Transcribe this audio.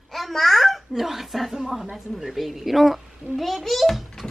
And mom? No, that's not the mom. That's another baby. You don't. Baby?